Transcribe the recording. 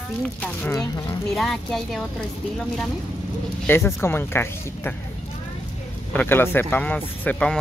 Sí, también. Mira, aquí hay de otro estilo, mírame. Ese es como en cajita. Para que lo sepamos.